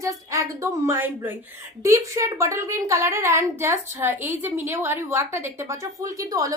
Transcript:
Just একদম mind blowing, deep shade bottle green কালারের। And just এই যে মিনাকারি ওয়ার্কটা দেখতে পাচ্ছ, ফুল কিন্তু অল।